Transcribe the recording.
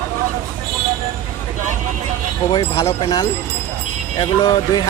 খুবই ভালো প্যানেল। এগুলো 2000।